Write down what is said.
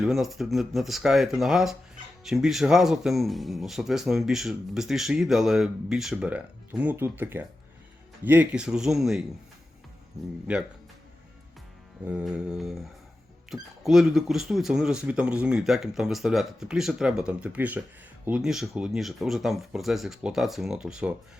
Ви натискаєте на газ, чим більше газу, тим, ну, соответственно, він більше, швидше їде, але більше бере. Тому тут таке. Є якийсь розумний, як. То коли люди користуються, вони вже собі там розуміють, як їм там виставляти. Тепліше треба, там тепліше, холодніше, холодніше. То вже там в процесі експлуатації воно то все.